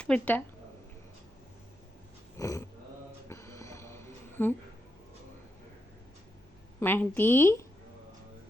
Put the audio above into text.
बेटा। মেহদি।